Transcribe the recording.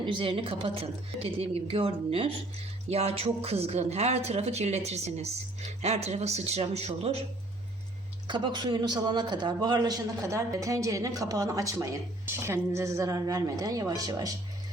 Üzerini kapatın. Dediğim gibi gördünüz. Yağ çok kızgın. Her tarafı kirletirsiniz. Her tarafı sıçramış olur. Kabak suyunu salana kadar, buharlaşana kadar tencerenin kapağını açmayın. Kendinize zarar vermeden yavaş yavaş.